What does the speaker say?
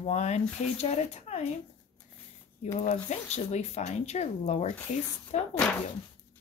One page at a time, you will eventually find your lowercase w.